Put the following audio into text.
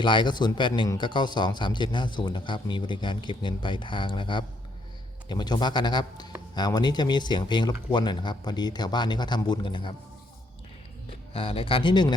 ไลน์ก็ 0819923750 นะครับ มีบริการเก็บเงินปลายทางนะครับ เดี๋ยวมาชมพระกันนะครับ วันนี้จะมีเสียงเพลงรบกวนหน่อยนะครับ พอดีแถวบ้านนี้เขาทำบุญกันนะครับ รายการที่1นะ